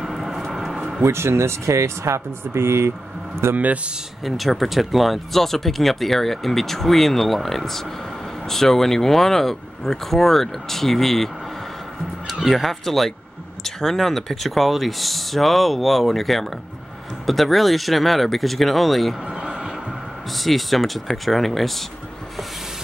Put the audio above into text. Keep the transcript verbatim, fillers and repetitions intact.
Which in this case happens to be the misinterpreted lines. It's also picking up the area in between the lines. So when you wanna record a T V, you have to like turn down the picture quality so low on your camera. But that really shouldn't matter because you can only see so much of the picture anyways.